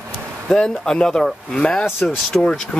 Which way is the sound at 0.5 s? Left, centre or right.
Centre.